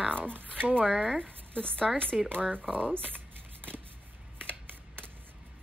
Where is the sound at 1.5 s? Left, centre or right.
Left.